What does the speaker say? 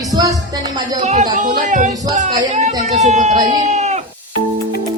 विश्वास त्यांनी माझ्यावरती दाखवला, तो विश्वास कायम मी त्यांच्यासोबत राहील.